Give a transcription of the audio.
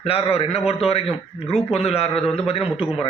விளாட்றவர் என்னை பொறுத்த வரைக்கும் குரூப் வந்து விளாட்றது வந்து பார்த்தீங்கன்னா முத்துக்குமரன்.